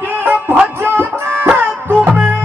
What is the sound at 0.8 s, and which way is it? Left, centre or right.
Music, right.